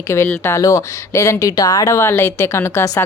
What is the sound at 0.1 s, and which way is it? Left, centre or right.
Speech, left.